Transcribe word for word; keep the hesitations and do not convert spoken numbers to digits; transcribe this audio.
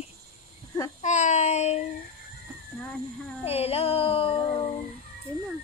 Hi! Hello! Yun na.